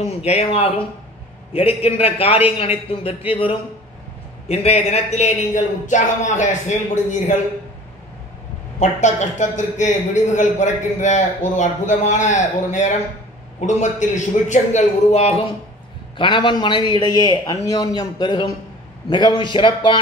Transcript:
ஜெயமாகும். எடுக்கின்ற காரியங்கள் அனைத்தும் வெற்றி பெறும். இன்றைய தினத்திலே நீங்கள் உற்சாகமாக செயல்படுவீர்கள். பட்ட கஷ்டத்திற்கு விடிவுகள் பிறக்கின்ற ஒரு அற்புதமான ஒரு நேரம். குடும்பத்தில் சுபிட்சங்கள் உருவாகும். கணவன் மனைவி இடையே அந்யோன்யம் பெருகும். மிகவும் சிறப்பான.